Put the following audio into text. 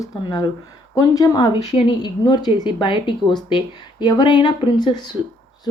చూస్తున్నారు. కొంచెం ఆ విషయాన్ని ఇగ్నోర్ చేసి బయటికి వస్తే ఎవరైనా ప్రిన్సెస్.